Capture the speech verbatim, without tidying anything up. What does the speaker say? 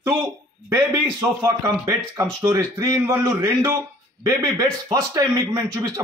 Two baby sofa cum beds cum storage three in వన్లు రెండు baby beds first time మీకు మేము చూపిస్తాం.